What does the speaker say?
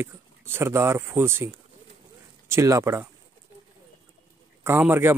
सरदार फूल सिंह चिल्ला पड़ा, कहाँ मर गया?